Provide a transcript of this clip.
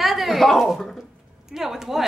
Oh. Yeah, with what?